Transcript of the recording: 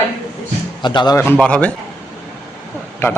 আর দাদাও এখন বার হবে। টাটা।